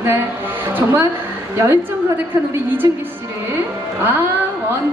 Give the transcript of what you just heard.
네, 정말 열정 가득한 우리 이준기 씨를.